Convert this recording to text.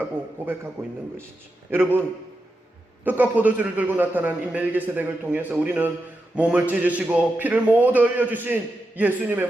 고백하고 있는 것이죠. 여러분, 떡과 포도주를 들고 나타난 이 멜기세덱을 통해서 우리는 몸을 찢으시고 피를 모두 흘려주신 예수님의